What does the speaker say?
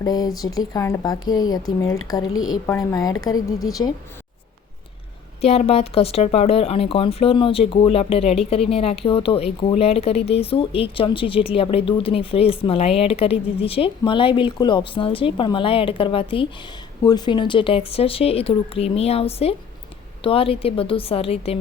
આપણે જેટલી ખાંડ બાકી રહી હતી મેલ્ટ કરેલી, એ પણ એમાં એડ કરી દીધી છે. ત્યારબાદ કસ્ટર્ડ પાવડર અને કોર્નફ્લોરનો જે ગોલ આપણે રેડી કરીને રાખ્યો હતો એ ગોલ એડ કરી દઈશું. 1 ચમચી જેટલી આપણે દૂધની ફ્રેશ મલાઈ એડ કરી દીધી છે. મલાઈ બિલકુલ ઓપ્શનલ છે, પણ મલાઈ એડ કરવાથી ગુલ્ફીનું જે ટેક્સચર છે એ થોડું ક્રીમી આવશે. તો આ રીતે બધું સારી રીતે.